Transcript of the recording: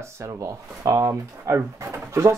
Set of all. There's also